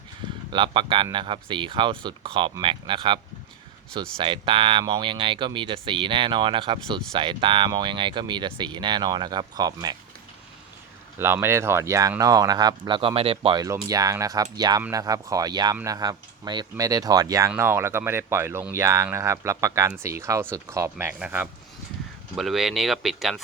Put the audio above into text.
รับประกันนะครับ สีเข้าสุดขอบแม็กนะครับ สุดสายตามองยังไงก็มีแต่สีแน่นอนนะครับ สุดสายตามองยังไงก็มีแต่สีแน่นอนนะครับ ขอบแม็ก เราไม่ได้ถอดยางนอกนะครับ แล้วก็ไม่ได้ปล่อยลมยางนะครับ ย้ำนะครับ ขอย้ำนะครับ ไม่ได้ถอดยางนอก แล้วก็ไม่ได้ปล่อยลงยางนะครับ รับประกันสีเข้าสุดขอบแม็กนะครับ บริเวณนี้ก็ปิดกัน